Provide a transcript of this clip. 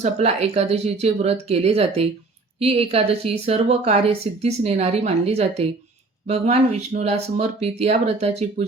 सफला एकादशीचे व्रत केले जाते. ही एकादशी सर्व कार्य सिद्धीस नेणारी मानली जाते. भगवान विष्णूला समर्पित या व्रताची पूजा.